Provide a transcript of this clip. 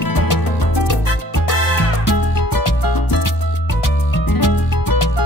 (no speech)